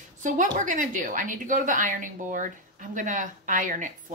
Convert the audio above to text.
So what we're gonna do, I need to go to the ironing board. I'm gonna iron it flat.